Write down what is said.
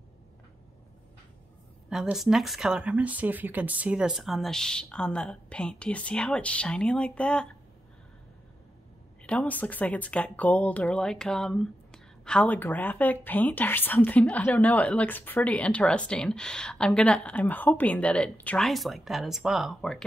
Now this next color, I'm gonna see if you can see this on the paint. Do you see how it's shiny like that? It almost looks like it's got gold or like holographic paint or something. I don't know. It looks pretty interesting. I'm hoping that it dries like that as well, where it